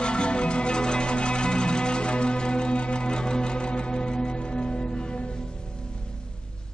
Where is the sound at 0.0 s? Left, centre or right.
Left.